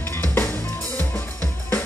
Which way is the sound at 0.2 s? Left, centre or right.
Centre.